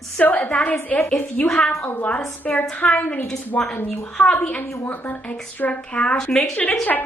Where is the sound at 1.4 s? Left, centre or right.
Centre.